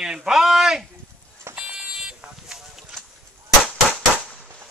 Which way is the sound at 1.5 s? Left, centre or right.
Centre.